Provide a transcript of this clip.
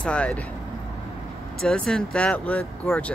Side. Doesn't that look gorgeous?